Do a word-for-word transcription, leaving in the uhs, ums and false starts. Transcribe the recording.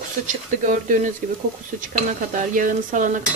Kokusu çıktı gördüğünüz gibi, kokusu çıkana kadar, yağını salana kadar.